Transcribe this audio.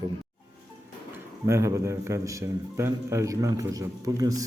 Olun. Merhaba değerli kardeşlerim. Ben Ercüment Hoca. Bugün